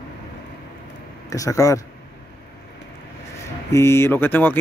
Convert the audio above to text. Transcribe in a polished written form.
Que sacar. Y lo que tengo aquí.